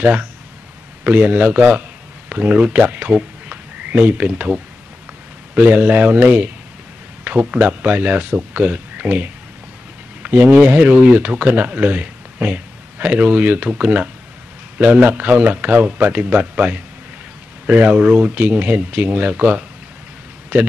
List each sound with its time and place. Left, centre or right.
0.0 s speech: right
14.8 s speech: right